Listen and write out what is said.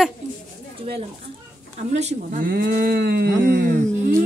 Amlo shimo ba.